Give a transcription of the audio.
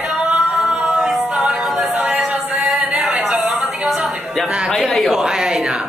どうも、水溜りボンドです。お願いします。ね、一応頑張っていきましょう。いや、早いよ。早いな。